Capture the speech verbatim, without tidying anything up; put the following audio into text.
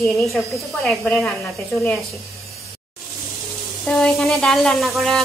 নিই সব কিছু, পরে একবারে রান্নাতে চলে আসি। তো এখানে ডাল রান্না করা।